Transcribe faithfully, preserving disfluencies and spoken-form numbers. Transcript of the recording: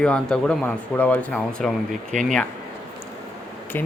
అంతా కూడా మనం చూడవలసిన అవసరం ఉంది. కెన్యా.